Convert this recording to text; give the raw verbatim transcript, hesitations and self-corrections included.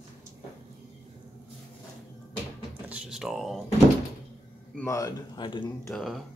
That's just all mud. I didn't uh,